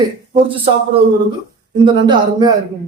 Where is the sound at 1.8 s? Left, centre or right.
Centre.